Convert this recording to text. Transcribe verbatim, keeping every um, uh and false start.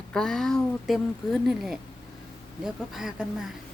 กล้าวเต็มพื้นนี่แหละ เดี๋ยวก็พากันมา